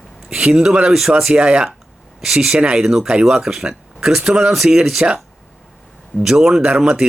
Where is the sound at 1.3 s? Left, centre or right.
Centre.